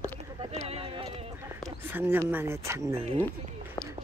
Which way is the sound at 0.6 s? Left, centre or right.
Right.